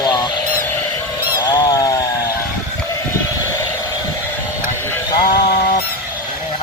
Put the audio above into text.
อ๋อ ครับนี่